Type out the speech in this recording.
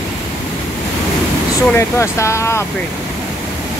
Sunetul ăsta a apei.